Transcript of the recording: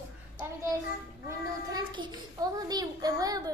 That means Windows 10 can also be available.